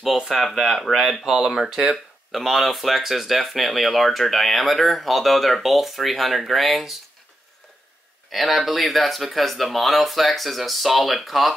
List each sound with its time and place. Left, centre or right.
0.3 s speech: centre
2.3 s speech: centre
8.3 s speech: centre